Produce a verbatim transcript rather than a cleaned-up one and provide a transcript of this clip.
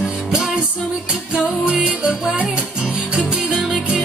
Blind, so it could go either way. Could be the making.